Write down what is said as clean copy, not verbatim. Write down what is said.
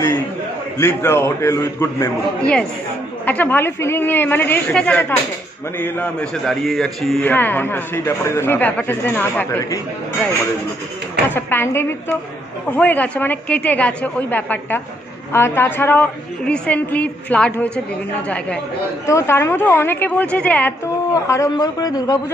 Leave the hotel with good memory. Yes, একটা ভালো feeling নিয়ে, মানে রেশটা যাতে থাকে। মানে এলাম, এসে দাঁড়িয়ে আছি এক ঘন্টা, সেই ব্যাপারটা সেই ব্যাপারটা যাতে না থাকে। রেখেই আমাদের এগুলো করতে হবে। আচ্ছা, প্যান্ডেমিক তো হয়ে গেছে, মানে কেটে গেছে ওই ব্যাপারটা। তাছাড়াও রিসেন্টলি ফ্লাড হয়েছে বিভিন্ন জায়গায়, তো তার মধ্যে অনেকে বলছে যে এত আড়ম্বর করে দুর্গাপুজো।